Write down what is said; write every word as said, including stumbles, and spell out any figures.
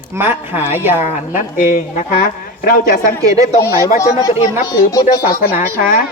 มหายานนั่นเองนะคะ เราจะสังเกตได้ตรงไหนว่าเจ้าแม่กวนอิมนับถือพุทธศาสนาคะ